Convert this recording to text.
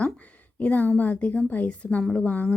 ഇതാകുമ്പോൾ അധികം പൈസ നമ്മൾ വാങ്ങും.